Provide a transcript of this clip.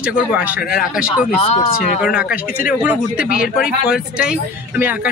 চেষ্টা করবো আসার। আর আকাশকেও মিস করছি আমি, কারণ আকাশকে ছেড়ে ওখানে ঘুরতে বিয়ের পরেই ফার্স্ট টাইম আমি আকাশ।